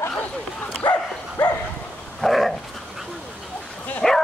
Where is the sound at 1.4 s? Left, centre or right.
Left.